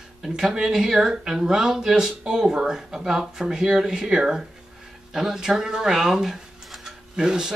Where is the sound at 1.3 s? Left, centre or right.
Centre.